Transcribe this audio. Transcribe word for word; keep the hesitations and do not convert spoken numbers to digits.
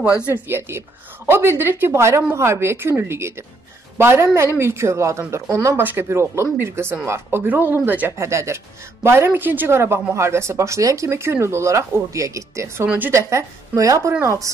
Zülfiyə deyib. O bildirib ki, Bayram müharibəyə könüllü gedib. Bayram mənim ilk övladımdır. Ondan başqa bir oğlum, bir qızım var. O biri oğlum da cəbhədədir. Bayram ikinci Qarabağ müharibəsi başlayan kimi könüllü olaraq orduya getdi. Sonuncu dəfə noyabrın altısında.